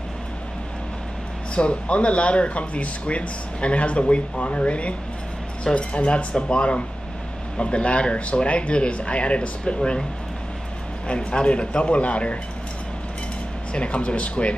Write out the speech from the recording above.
So on the ladder comes these squids, and it has the weight on already. And that's the bottom of the ladder. So what I did is I added a split ring and added a double ladder, and it comes with a squid.